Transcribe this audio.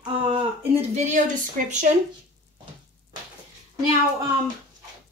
In the video description. Now,